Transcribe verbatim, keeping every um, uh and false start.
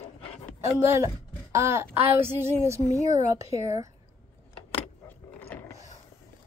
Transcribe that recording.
And then uh, I was using this mirror up here.